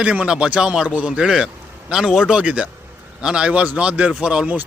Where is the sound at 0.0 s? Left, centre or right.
Centre.